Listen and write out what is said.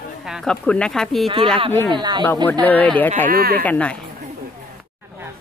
ค่ะ ขอบคุณนะคะพี่ที่รักยิ่งบอกหมดเลย เดี๋ยวถ่ายรูปด้วยกันหน่อย